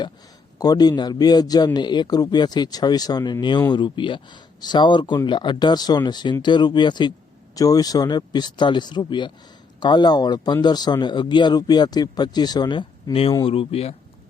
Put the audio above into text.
કોડીનાર 2001 રૂપિયાથી 2690 રૂપિયા. સાવરકુંડલા 1870 રૂપિયાથી 2445 રૂપિયા. કાલાવડ 1511 રૂપિયાથી 2590 રૂપિયા.